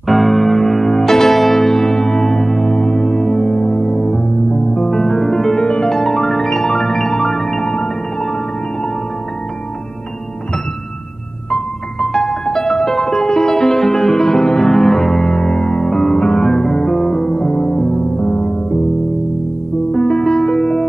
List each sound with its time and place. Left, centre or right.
0.0 s electric piano: centre
0.9 s music: centre
3.7 s music: left
11.5 s music: centre
19.9 s music: centre